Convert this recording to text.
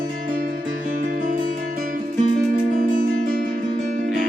Nah,